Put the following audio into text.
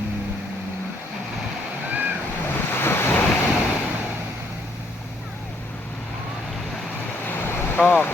ก็